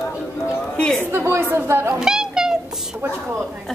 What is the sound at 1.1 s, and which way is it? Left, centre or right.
Speech, right.